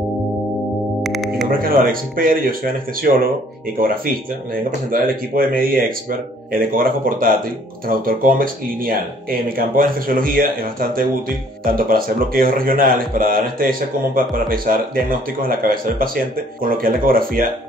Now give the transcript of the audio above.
Mi nombre es Carlos Alexis Pérez, yo soy anestesiólogo y ecografista. Les vengo a presentar el equipo de MediExpert, el ecógrafo portátil, traductor convex y lineal. En el campo de anestesiología es bastante útil tanto para hacer bloqueos regionales, para dar anestesia, como para realizar diagnósticos a la cabeza del paciente con lo que es la ecografía.